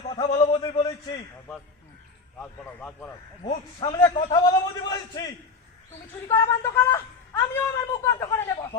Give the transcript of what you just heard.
কথা বলো বৌদি বলেছি। একবার রাগ বাড়াও, রাগ বাড়াও। মুখ সামলে কথা বলো বৌদি বলেছি। তুমি চুরি করা বন্ধ করো, আমিও আমার মুখ বন্ধ করে নেব।